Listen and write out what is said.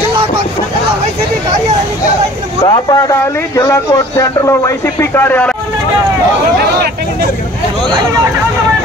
కాపాడాలి జిల్లా కోర్టు సెంటర్లో వైసీపీ కార్యాలయం.